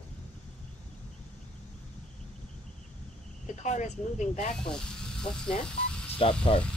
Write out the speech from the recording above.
The car is moving backward. What's next? Stop car.